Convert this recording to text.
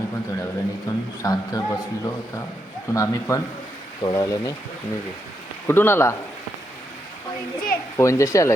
पण थोड्या वेळाने इथून शांत बसलो होता. तिथून आम्ही पण थोड्या वेळाने निघू. कुठून आला? पोंजेशी आला.